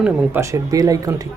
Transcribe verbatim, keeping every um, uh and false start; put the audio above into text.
এবং পাশের বেল আইকনটি।